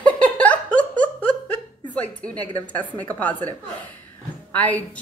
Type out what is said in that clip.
He's like, two negative tests make a positive. I